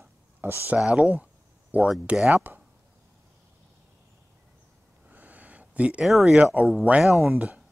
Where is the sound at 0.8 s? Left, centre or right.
Centre.